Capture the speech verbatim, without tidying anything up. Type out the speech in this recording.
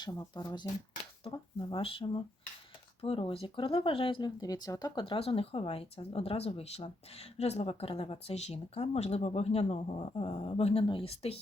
Вашому порозі. Хто на вашому порозі? Королева жезлів, дивіться, отак одразу не ховається, одразу вийшла. Жезлова королева — це жінка, можливо, вогняного, е, вогняної стихії.